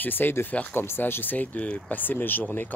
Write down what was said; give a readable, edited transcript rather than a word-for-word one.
J'essaye de faire comme ça, j'essaye de passer mes journées.